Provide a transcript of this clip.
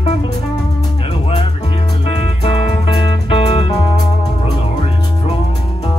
Got a wife and kids to lean on. Brother, are you strong?